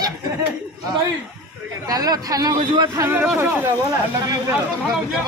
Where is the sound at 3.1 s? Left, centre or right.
Right.